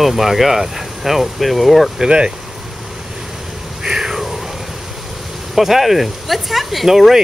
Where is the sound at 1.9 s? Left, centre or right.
Right.